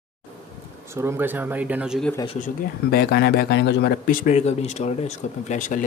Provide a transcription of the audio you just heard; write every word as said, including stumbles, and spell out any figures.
सो रोम कैसे हमारी डन हो चुकी है, फ्लैश हो चुकी है। बैक आना है, बैक आने का जो हमारा pitch play recovery install है इसको अपन फ्लैश कर लेते।